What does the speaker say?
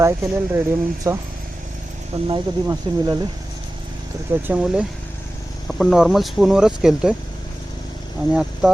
Try केलेलं रेडियमचा, पण नाही कधी मासे मिळाले, तर त्याच्यामुळे आपण नॉर्मल स्पूनवरच खेळतो आहे. आणि आत्ता.